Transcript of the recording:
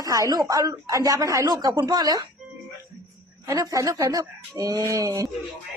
ถ่ายรูปเอาอัญญาไปถ่ายรูปกับคุณพ่อเร็ว ถ่ายรูปถ่ายรูปถ่ายรูปนี่